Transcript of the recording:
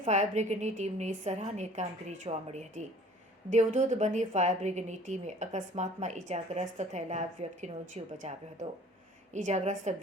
Fire બ્રિગેડની ટીમની સરાહનીય કામગીરી જોવા મળી હતી. દેવદૂત બની ફાયર બ્રિગેડની ટીમે અકસ્માતમાં ઈજાગ્રસ્ત થયેલા વ્યક્તિનો જીવ બચાવ્યો હતો. ઈજાગ્રસ્ત.